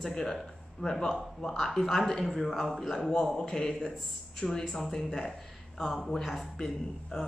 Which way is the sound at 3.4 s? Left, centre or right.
Centre.